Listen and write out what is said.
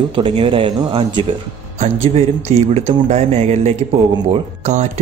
തുടങ്ങിയവരായിരുന്നു 5 പേർ. 5 പേരും തീപിടുത്തമുണ്ടായ മേഖലയിലേക്ക് പോകുമ്പോൾ കാറ്റ്.